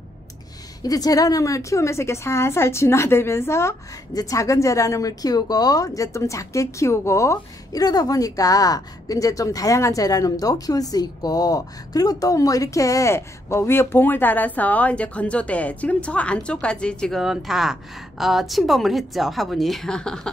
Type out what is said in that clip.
이제 제라늄을 키우면서 이렇게 살살 진화되면서 이제 작은 제라늄을 키우고 이제 좀 작게 키우고 이러다 보니까 이제 좀 다양한 제라늄도 키울 수 있고, 그리고 또 뭐 이렇게 뭐 위에 봉을 달아서 이제 건조대 지금 저 안쪽까지 지금 다 침범을 했죠, 화분이.